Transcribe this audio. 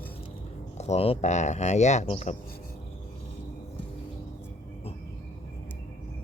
ของป่าหายากนะครับ